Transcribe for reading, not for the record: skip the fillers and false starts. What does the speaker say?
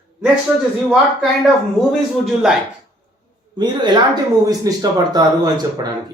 Next వచ్చేసి, what kind of movies would you like? మీరు ఎలాంటి మూవీస్ని ఇష్టపడతారు అని చెప్పడానికి.